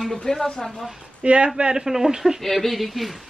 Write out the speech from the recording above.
Du piller, Sandra? Ja, hvad er det for nogen? Ja, jeg ved det ikke helt.